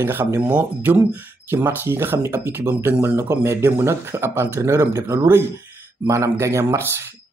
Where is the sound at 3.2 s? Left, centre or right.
Right.